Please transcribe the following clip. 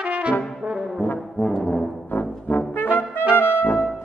(no speech)